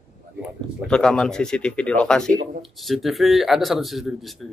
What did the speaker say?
Rekaman CCTV di lokasi? CCTV ada satu CCTV.